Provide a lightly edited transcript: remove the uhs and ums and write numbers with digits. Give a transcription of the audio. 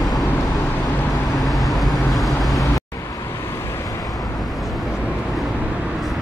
(no speech)